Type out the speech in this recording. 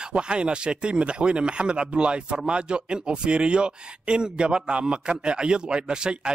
Waxayna sheegtay Madaxweyne Maxamed Cabdulaahi Farmaajo in uu fiiriyo in gabadha maqan ee iyadu ay dhashay.